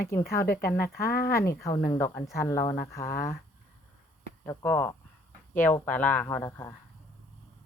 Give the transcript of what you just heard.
มากินข้าวด้วยกันนะคะ นี่ข้าวหนึ่งดอกอัญชันเรานะคะ แล้วก็แก้วปลาร้าเขานะคะ